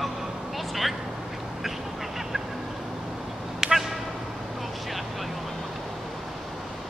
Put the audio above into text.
I'll start. Oh shit, I forgot you on my fucking.